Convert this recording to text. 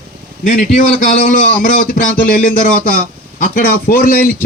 నేను ఇటీవల కాలంలో అమరావతి ప్రాంతంలో వెళ్ళిన తర్వాత అక్కడ 4 లైన్.